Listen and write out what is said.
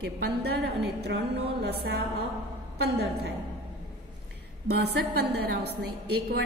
કે 15 અને 3નો લસાઅ 15 થાય. 62 પંદરાંશને 1 વડે.